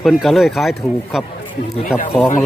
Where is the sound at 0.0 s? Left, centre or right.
Centre.